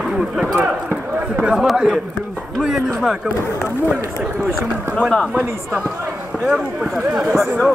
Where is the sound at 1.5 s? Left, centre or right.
Centre.